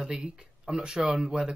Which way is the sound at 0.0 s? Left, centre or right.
Centre.